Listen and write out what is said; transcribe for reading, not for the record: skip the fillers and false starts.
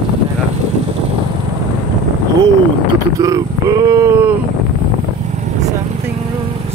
Oh, Something.